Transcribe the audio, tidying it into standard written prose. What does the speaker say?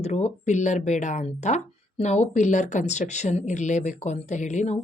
Pillar ಬೇಡ ಅಂತ. ನಾವು ಪಿಲ್ಲರ್ ಕನ್ಸ್ಟ್ರಕ್ಷನ್ ಇರಲೇಬೇಕು ಅಂತ ಹೇಳಿ ನಾವು.